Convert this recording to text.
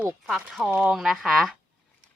ลูกฟักทองนะคะ